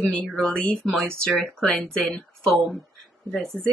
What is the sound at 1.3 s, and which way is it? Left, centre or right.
Speech, centre.